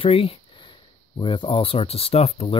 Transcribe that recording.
Tree with all sorts of stuff.